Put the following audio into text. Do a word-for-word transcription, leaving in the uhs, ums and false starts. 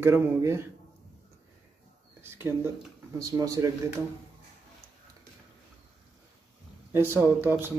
गर्म हो गया, इसके अंदर मैं समोसे रख देता हूँ। ऐसा हो तो आप।